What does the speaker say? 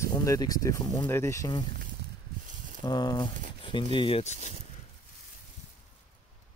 Das Unnötigste vom Unnötigen finde ich jetzt.